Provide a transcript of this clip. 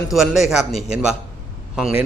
ทวนเลยครับนี่เห็นบ่ ห้อง